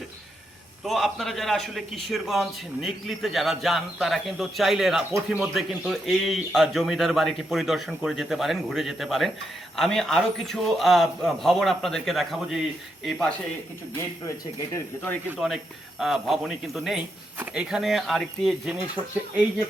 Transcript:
তো আপনারা যারা আসলে কিশোরগঞ্জ নিকলিতে যারা যান, তারা কিন্তু চাইলে পথিমধ্যে কিন্তু এই জমিদার বাড়িটি পরিদর্শন করে যেতে পারেন, ঘুরে যেতে পারেন। আমি আরও কিছু ভবন আপনাদেরকে দেখাবো যে এই পাশে কিছু গেট রয়েছে, গেটের ভিতরে কিন্তু অনেক ভবনই কিন্তু নেই। এখানে আরেকটি জিনিস হচ্ছে এই যে।